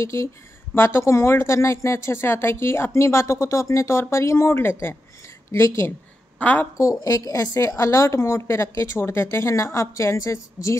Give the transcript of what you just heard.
कि बातों को मोल्ड करना इतने अच्छे से आता है कि अपनी बातों को तो अपने तौर पर ये मोड़ लेते हैं, लेकिन आपको एक ऐसे अलर्ट मोड पे रख के छोड़ देते हैं, ना आप चैन से जी।